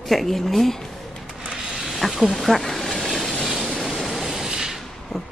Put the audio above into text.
Kayak gini. Aku buka.